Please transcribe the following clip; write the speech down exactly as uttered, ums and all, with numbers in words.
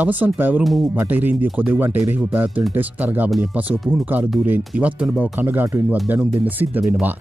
අවසන් පැවරුම වූ බටහිර ඉන්දිය කොදෙව්වන්ට එරෙහිව පැවැත්වෙන ටෙස්ට් තරගාවලියෙන් පසුව පුහුණුකාර ධුරයෙන් ඉවත් වන බව කනගාටුවෙන්වත් දැනුම් දෙන්න සිද්ධ වෙනවා.